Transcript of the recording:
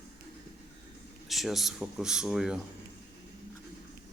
Зараз сфокусую.